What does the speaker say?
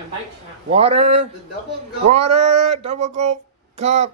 Water. The double gulp. Water, double gulp cup.